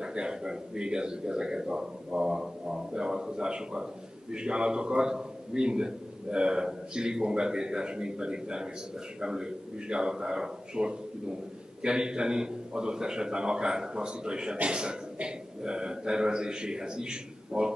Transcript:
Kertben végezzük ezeket a beavatkozásokat, vizsgálatokat, mind szilikonbetétes, mind pedig természetes emlők vizsgálatára sort tudunk keríteni, adott esetben akár plasztikai sebészet tervezéséhez is.